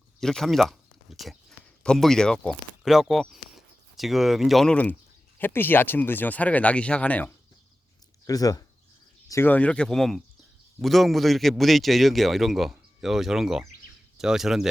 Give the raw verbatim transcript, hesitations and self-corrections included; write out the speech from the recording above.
이렇게 합니다. 이렇게 범벅이 돼갖고, 그래갖고 지금 이제 오늘은 햇빛이 아침부터 지금 사례가 나기 시작하네요. 그래서 지금 이렇게 보면 무덕무덕 이렇게 묻어 있죠. 이런 게요. 이런 거, 저 저런 거, 저 저런데.